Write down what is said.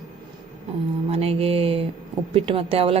ಮನೆಗೆ ಉಪ್ಪಿಟ್ಟು ಮತ್ತು ಅವಲಕ್ಕಿ.